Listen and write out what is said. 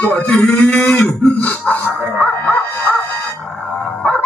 Cing.